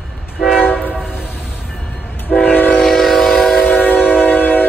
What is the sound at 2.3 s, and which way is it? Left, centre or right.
Train, centre.